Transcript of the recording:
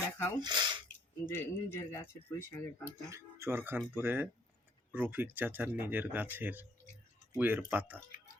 দেখাও যে নিজের গাছের পুঁই শাকের পাতা। চরখানপুরে রফিক চাচার নিজের গাছের পুঁইয়ের পাতা।